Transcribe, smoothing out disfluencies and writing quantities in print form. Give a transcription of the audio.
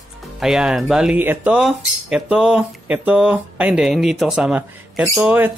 Ayan, bali, ito, ito, ito, ay hindi, hindi ito kasama. Ito, ito,